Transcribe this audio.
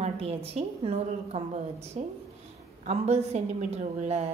மாட்டியாச்சு. இன்னொரு கம்பை வச்சு 50 சென்டிமீட்டர் உள்ள.